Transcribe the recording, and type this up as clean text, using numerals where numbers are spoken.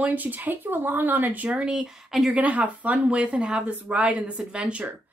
Going to take you along on a journey and you're going to have fun with and have this ride and this adventure.